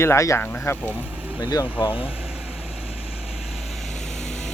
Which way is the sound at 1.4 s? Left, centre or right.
Left.